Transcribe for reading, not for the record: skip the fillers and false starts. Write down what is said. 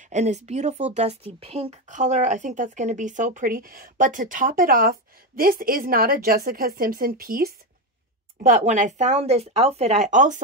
And this beautiful dusty pink color. I think that's going to be so pretty. But to top it off, this is not a Jessica Simpson piece. But when I found this outfit, I also